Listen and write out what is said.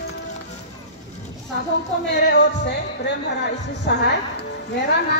सबों को मेरे ओर से प्रेम भरा ईसु सहाय। मेरा नाम।